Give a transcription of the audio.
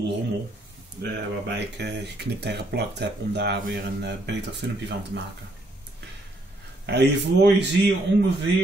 Rommel. Waarbij ik geknipt en geplakt heb om daar weer een beter filmpje van te maken. Hiervoor zie je ongeveer.